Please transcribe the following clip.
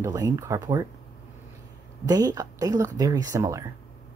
Lane carport. They look very similar.